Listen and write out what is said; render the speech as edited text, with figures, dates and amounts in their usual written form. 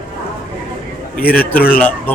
ഉയരത്തിലുള്ള.